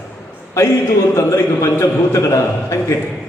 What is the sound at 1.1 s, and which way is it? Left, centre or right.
A man's voice, left.